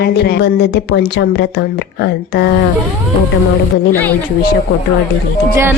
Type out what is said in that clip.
ಬಂದದ್ದೇ ಪಂಚಾಮೃತ ಅಂದ್ರ ಅಂತ ಊಟ ಮಾಡೋ ಬದಲಿ ನಂಗೊಂಚೂರು ವಿಷ ಕೊಟ್ಟರು ಅಡ್ಡಿಲ್ಲ.